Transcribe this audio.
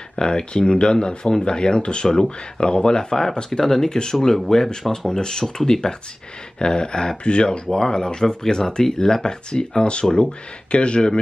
Qui nous donne dans le fond une variante solo. Alors on va la faire parce qu'étant donné que sur le web, je pense qu'on a surtout des parties à plusieurs joueurs. Alors je vais vous présenter la partie en solo que je me